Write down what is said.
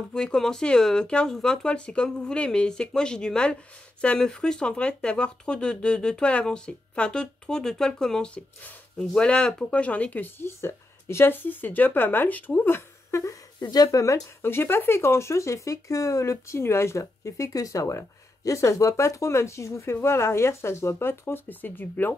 Vous pouvez commencer 15 ou 20 toiles, c'est comme vous voulez, mais c'est que moi j'ai du mal. Ça me frustre en vrai d'avoir trop de toiles avancées. Enfin, trop de toiles commencées. Donc voilà pourquoi j'en ai que 6. Déjà 6, c'est déjà pas mal, je trouve. C'est déjà pas mal. Donc j'ai pas fait grand chose, j'ai fait que le petit nuage là. J'ai fait que ça, voilà. Déjà, ça se voit pas trop, même si je vous fais voir l'arrière, ça se voit pas trop parce que c'est du blanc.